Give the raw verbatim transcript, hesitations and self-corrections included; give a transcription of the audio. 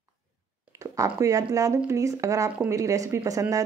तो आपको याद दिला दूँ प्लीज़, अगर आपको मेरी रेसिपी पसंद आए।